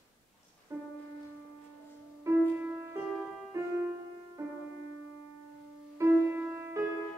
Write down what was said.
(no speech)